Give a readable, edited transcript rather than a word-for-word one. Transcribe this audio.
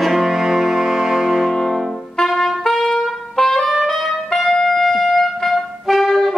(no speech)